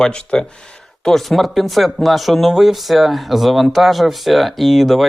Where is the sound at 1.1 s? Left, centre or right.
Centre.